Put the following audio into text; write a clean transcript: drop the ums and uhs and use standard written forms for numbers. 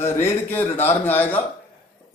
Red के radar में आएगा।